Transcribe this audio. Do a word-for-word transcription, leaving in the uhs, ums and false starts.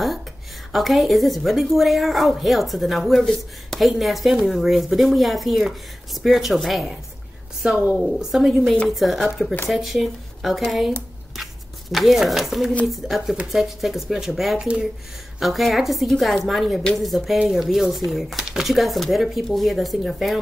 Okay, is this really who they are? Oh, hell to the no. Whoever this hating ass family member is. But then we have here spiritual bath. So some of you may need to up your protection, okay? Yeah, some of you need to up your protection, take a spiritual bath here. Okay, I just see you guys minding your business or paying your bills here. But you got some better people here that's in your family.